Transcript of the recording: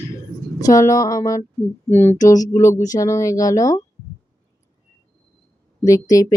চলো, আমার টোস্টগুলো গুছানো হয়ে গেল, দেখতেই।